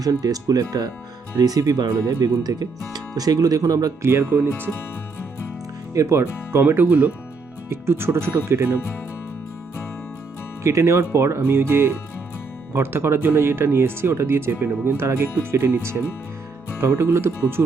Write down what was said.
ভীষণ টেস্টফুল একটা রেসিপি বানানো যায় বেগুন থেকে। তো সেগুলো দেখুন আমরা ক্লিয়ার করে নিচ্ছি। এরপর টমেটোগুলো একটু ছোট ছোট কেটে নেব। কেটে নেওয়ার পর আমি ওই যে ভর্তা করার জন্য যেটা নিয়ে এসেছি ওটা দিয়ে চেপে নেবো, কিন্তু তার আগে একটু কেটে নিচ্ছি আমি। টমেটোগুলো তো প্রচুর।